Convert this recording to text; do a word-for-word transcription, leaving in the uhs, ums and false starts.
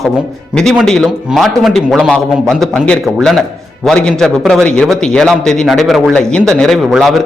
மிதிவண்டியிலும் மாட்டு வண்டி மூலமாகவும் வந்து பங்கேற்க உள்ளனர். வருகின்ற பிப்ரவரி இருபத்தி ஏழாம் தேதி நடைபெறவுள்ள இந்த நிறைவு விழாவிற்கு.